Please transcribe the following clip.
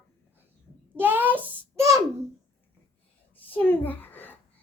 Geçtim. Şimdi.